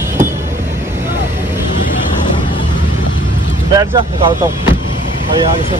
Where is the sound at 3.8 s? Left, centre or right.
Centre.